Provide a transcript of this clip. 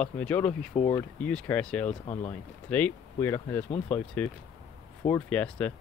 Welcome to Joe Duffy Ford Used Car Sales Online. Today we are looking at this 152 Ford Fiesta.